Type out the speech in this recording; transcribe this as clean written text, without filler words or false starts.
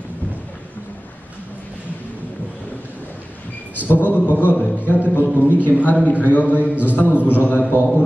Z powodu pogody kwiaty pod pomnikiem Armii Krajowej zostaną złożone po